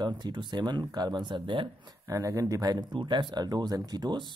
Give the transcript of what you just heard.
Around 3 to 7 carbons are there, and again divided into two types, aldose and ketose.